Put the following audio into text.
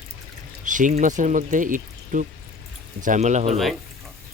শিং মাছের মধ্যে একটু ঝামেলা হলো।